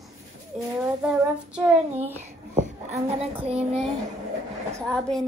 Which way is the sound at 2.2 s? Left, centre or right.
Right.